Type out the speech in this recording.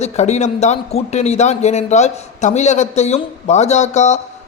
கடினம்தான், கூட்டணி தான். ஏனென்றால் தமிழகத்தையும் பாஜக.